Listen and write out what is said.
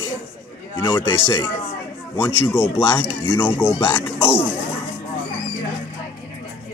You know what they say. Once you go black, you don't go back. Oh!